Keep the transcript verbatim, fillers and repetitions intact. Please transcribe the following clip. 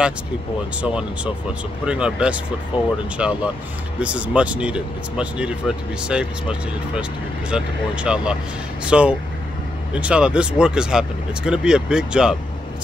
People and so on and so forth. So putting our best foot forward, inshallah, this is much needed. It's much needed for it to be safe. It's much needed for us to be presentable, inshallah. So, inshallah, this work is happening. It's going to be a big job.